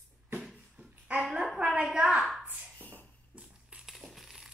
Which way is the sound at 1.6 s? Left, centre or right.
Right.